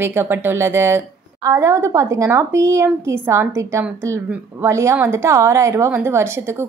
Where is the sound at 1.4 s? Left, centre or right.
Right.